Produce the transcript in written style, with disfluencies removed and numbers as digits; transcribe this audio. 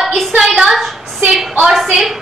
इसका इलाज सिर्फ और सिर्फ।